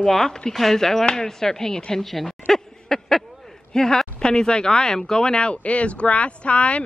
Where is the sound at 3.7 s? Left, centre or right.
Centre.